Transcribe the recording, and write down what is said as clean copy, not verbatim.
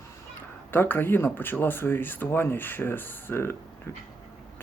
Та країна почала своє існування ще з